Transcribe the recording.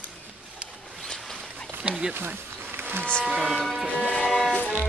Can you get my? I just forgot about that.